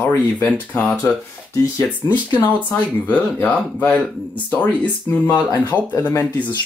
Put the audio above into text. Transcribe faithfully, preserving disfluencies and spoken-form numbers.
Story-Event-Karte, die ich jetzt nicht genau zeigen will, ja, weil Story ist nun mal ein Hauptelement dieses